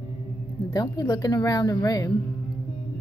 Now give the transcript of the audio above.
Don't be looking around the room.